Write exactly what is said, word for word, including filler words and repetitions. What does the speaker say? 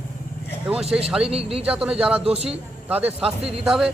এবং সেই শারীরিক নির্যাতনে যারা দোষী তাদের শাস্তি দিতে হবে।